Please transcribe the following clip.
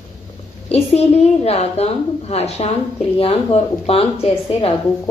इसीलिए रागांग, भाषांग, क्रियांग और उपांग जैसे रागों को